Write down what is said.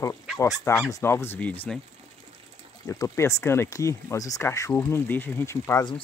postarmos novos vídeos, né? Eu tô pescando aqui, mas os cachorros não deixam a gente em paz um